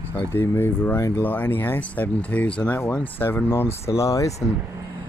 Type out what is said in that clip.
So I do move around a lot anyhow. 7 twos on that one, 7 Monster Lies, and